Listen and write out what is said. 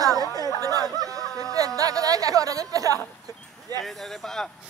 Menang. Champion. Dah, kau tak kau dah champion dah. Yes. Tak lepak ah.